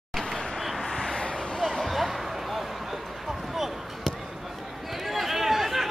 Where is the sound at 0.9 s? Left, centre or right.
Centre.